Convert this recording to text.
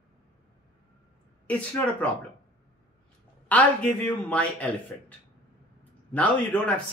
It's not a problem. I'll give you my elephant. Now you don't have